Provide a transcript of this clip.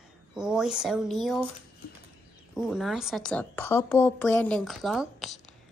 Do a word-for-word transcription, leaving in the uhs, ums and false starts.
Royce O'Neale. Ooh, nice. That's a purple Brandon Clarke.